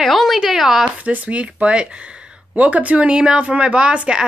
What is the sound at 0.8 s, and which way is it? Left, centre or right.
Speech, right.